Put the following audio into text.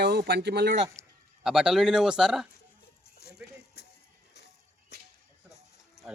పనికి మళ్ళీ కూడా ఆ బట్టలు విండినే వస్తారా?